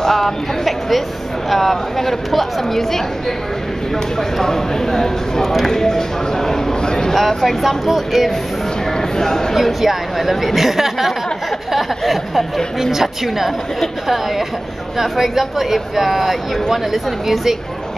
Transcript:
Coming back to this, I'm going to pull up some music. For example, if you, yeah, I know, I love it. Ninja Tuna. Yeah. Now, for example, if you want to listen to music.